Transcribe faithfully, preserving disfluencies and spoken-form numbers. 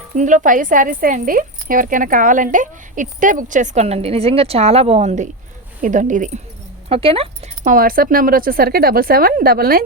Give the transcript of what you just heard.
ఇందులో ఫైవ్ శారీసే అండి. ఎవరికైనా కావాలంటే ఇట్టే బుక్ చేసుకోండి. నిజంగా చాలా బాగుంది. ఇదండి ఇది. ఓకేనా? మా వాట్సాప్ నెంబర్ వచ్చేసరికి double seven double nine.